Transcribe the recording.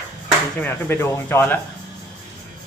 พี่ช่างแมวขึ้นไปดูวงจรแล้ว